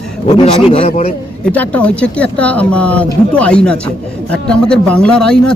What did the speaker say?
ভোটের আগে ধরা পড়ে। এটা একটা হয়েছে কি, একটা দুটো আইন আছে, একটা আমাদের বাংলার আইন।